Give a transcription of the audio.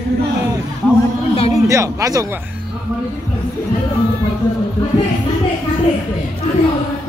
Yo, langsung, Pak.